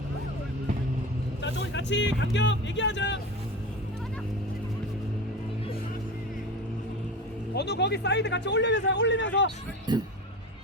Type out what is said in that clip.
자, 저기 같이 간격 얘기하자. 건우 거기 사이드 같이 올리면서 올리면서.